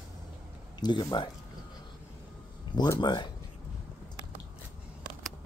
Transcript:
Look at me. What me?